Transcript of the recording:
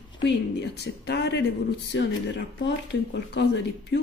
Quindi accettare l'evoluzione del rapporto in qualcosa di più.